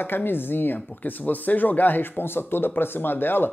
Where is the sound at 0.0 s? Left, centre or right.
Left.